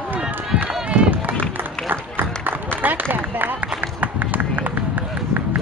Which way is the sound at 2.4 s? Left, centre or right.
Right.